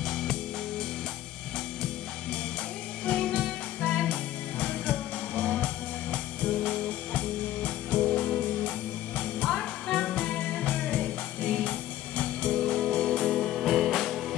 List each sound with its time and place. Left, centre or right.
0.0 s music: centre
3.1 s music: centre